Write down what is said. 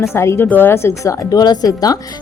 Sorry. இது Dola silk தான்.